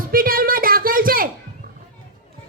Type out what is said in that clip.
હોસ્પિટલમાં દાખલ છે.